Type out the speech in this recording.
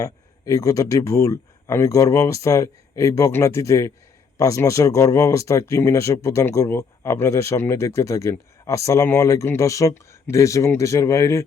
এই কথাটি ভুল। আমি গর্ভাবস্থায় এই বকনাটিতে 5 মাসের গর্ভাবস্থায় কৃমিনাশক প্রদান করব। আপনাদের সামনে দেখতে থাকেন। আসসালামু আলাইকুম দর্শক, দেশ এবং দেশের বাইরে।